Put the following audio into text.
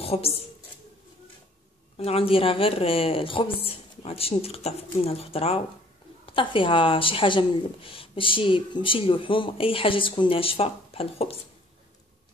الخبز. أنا غنديرها غير الخبز، ما غاديش نقطع فوق منها الخضرة، نقطع فيها شي حاجة من ماشي اللحوم، اي حاجة تكون ناشفة بحال الخبز.